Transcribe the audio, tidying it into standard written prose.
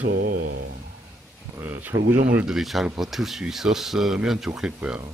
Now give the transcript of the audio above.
그래서 설구조물들이 잘 버틸 수 있었으면 좋겠고요.